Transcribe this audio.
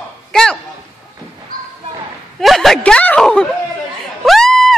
Go! Go! Woo!